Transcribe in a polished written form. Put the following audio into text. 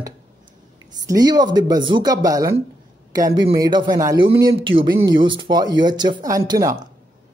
Sleeve of the bazooka balun can be made of an aluminum tubing used for UHF antenna.